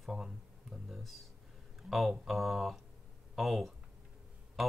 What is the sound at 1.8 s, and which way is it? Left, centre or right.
Speech, centre.